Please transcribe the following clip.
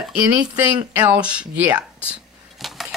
Anything else yet.